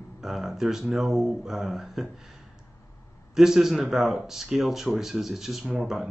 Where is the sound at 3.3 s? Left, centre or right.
Centre.